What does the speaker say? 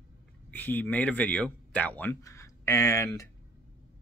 He made a video, that one, and